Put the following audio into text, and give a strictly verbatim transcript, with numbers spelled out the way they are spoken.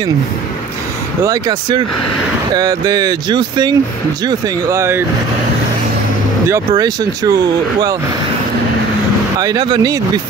Like a circ, uh, the Jew thing, Jew thing, like the operation to, well, I never need before.